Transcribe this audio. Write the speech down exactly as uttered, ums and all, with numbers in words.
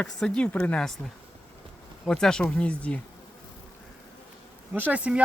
З садів принесли. Оце що в гнізді. Ну ще сім'я.